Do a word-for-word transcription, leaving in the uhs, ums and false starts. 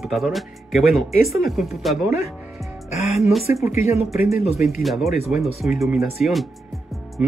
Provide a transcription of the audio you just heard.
Computadora, que bueno, esta la computadora, ah, no sé por qué ya no prenden los ventiladores, bueno, su iluminación.